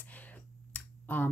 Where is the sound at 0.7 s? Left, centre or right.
Left.